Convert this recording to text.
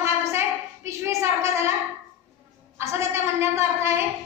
हा कसा आहे? पिशवीसारखा झाला, असं त्याच्या म्हणण्याचा अर्थ आहे.